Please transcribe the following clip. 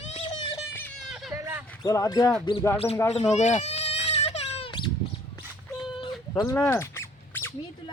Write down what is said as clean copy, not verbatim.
चल आद्या, दिल garden garden हो गया. चल ना. मी तुला.